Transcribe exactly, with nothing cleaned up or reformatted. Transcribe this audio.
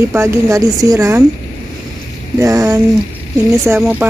Pagi nggak disiram. Dan ini saya mau